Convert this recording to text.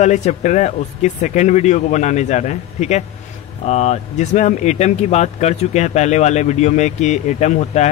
वाले चैप्टर है उसके सेकंड वीडियो को बनाने जा रहे हैं, ठीक है, जिसमें हम एटम की बात कर चुके हैं पहले वाले वीडियो में कि एटम होता।